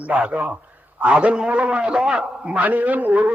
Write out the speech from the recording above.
உண்டாகும். அதன் மூலமாக தான் மனிதன் ஒரு